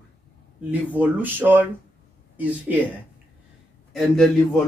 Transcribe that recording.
Levolution is here, and the